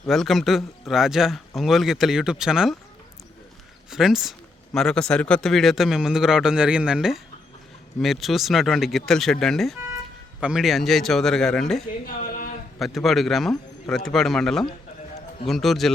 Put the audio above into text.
Welcome to Raja Ongole గిత్తలు YouTube channel. Friends, మరొక సరికొత్త వీడియోతో మేము ముందుకు రావడం జరిగిందండి. మీరు చూస్తున్నటువంటి గిత్తల షెడ్ అండి, పమిడి అంజయ్య చౌదరి గారండి, పత్తిపాడు గ్రామం, ప్రత్తిపాడు మండలం, గుంటూరు జిల్లా.